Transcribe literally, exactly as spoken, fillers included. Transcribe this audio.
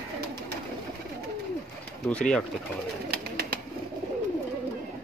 दूसरी अख दिखाओ।